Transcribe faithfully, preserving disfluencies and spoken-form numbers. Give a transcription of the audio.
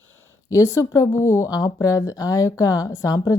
యేసు ప్రభువు ఆ ప్ర ఆ యొక్క సాంప్రదాయ.